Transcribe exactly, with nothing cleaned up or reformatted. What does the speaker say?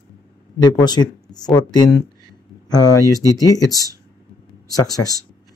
Deposit fourteen uh, U S D T, it's success.